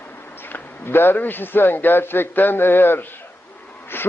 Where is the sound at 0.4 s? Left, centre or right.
Left.